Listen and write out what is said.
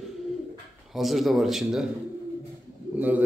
Hazır da var içinde. Bunları da